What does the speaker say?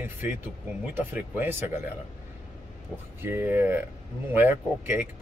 Feito com muita frequência, galera, porque não é qualquer equipamento.